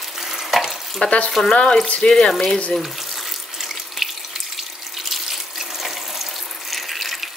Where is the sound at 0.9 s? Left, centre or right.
Left.